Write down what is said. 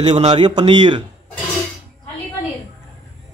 बना रही है पनीर। खाली पनीर।